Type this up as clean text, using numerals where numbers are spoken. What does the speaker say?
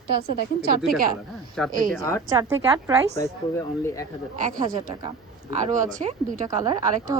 আছে দেখেন 4 থেকে 8, হ্যাঁ, 4 থেকে 8, 4 থেকে 8 প্রাইস পড়বে অনলি 1000 টাকা। আরো আছে দুইটা কালার, আরেকটা।